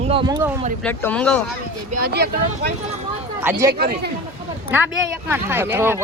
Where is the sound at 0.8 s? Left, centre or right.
Centre.